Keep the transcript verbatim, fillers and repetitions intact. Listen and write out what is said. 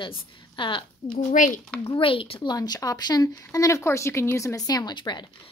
Uh, great, great lunch option. And then, of course, you can use them as sandwich bread.